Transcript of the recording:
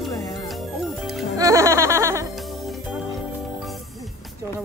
叫他。